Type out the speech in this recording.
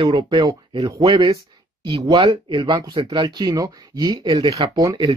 Europeo el jueves, igual el Banco Central chino y el de Japón el